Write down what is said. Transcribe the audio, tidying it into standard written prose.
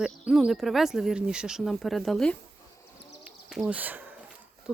Ну, не привезли, вірніше, що нам передали. Ось.